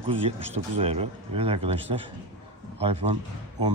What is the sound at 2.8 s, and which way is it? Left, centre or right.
Speech, centre.